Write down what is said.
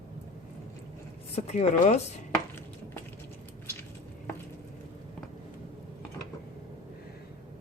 Sıkıyoruz.